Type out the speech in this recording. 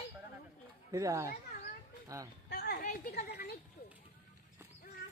হ্যাঁ। এই।